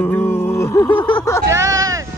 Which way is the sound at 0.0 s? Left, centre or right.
Centre.